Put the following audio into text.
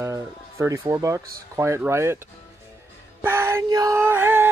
34 bucks. Quiet Riot. Bang your head!